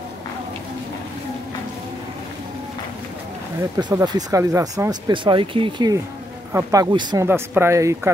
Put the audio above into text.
É, pessoal da fiscalização, esse pessoal aí que apaga o som das praias aí,